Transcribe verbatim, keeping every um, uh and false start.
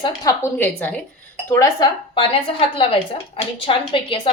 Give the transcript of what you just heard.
थापून घ्यायचा आहे. थोडासा पाण्याचा हात लावायचा आणि छानपैकी असा.